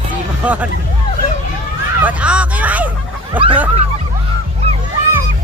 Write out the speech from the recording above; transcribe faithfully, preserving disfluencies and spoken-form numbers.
ซีมอน วัดออกไอ้ไว้.